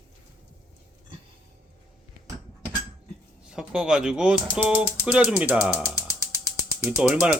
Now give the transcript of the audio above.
섞어가지고 또 끓여줍니다. 이게 또 얼마나